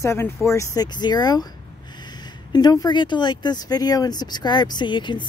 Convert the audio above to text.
7460. And don't forget to like this video and subscribe so you can